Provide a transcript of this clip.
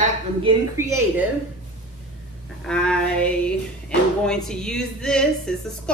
I'm getting creative. I am going to use this. It's a